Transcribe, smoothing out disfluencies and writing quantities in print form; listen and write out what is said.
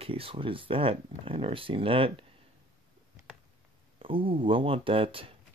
Case, what is that? I never seen that. Ooh, I want that.